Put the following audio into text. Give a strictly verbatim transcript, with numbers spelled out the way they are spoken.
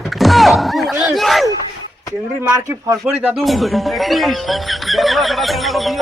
চিংড়ি মার কি ফরফরি দাদু, দেখিস। বেলা।